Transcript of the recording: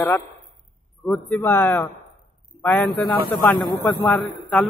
घरात रोजची बायांचं आणि आमचं भांडण उपासमार चालू.